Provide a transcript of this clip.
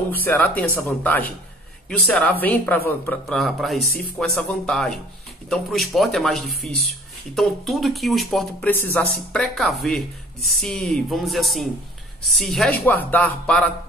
O Ceará tem essa vantagem e o Ceará vem para Recife com essa vantagem. Então, para o Sport é mais difícil. Então, tudo que o Sport precisar se precaver, de se, vamos dizer assim, se resguardar para